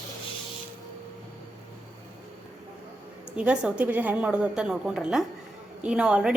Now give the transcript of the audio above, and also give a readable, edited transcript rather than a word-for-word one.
ಈಗ ಸೌತೆ ಬೀಜ ಹೆಂಗೆ ಮಾಡೋದು ಅಂತ ನೋಡ್ಕೊಂಡ್ರಲ್ಲ. ಈಗ ನಾವು ಆಲ್ರೆಡಿ.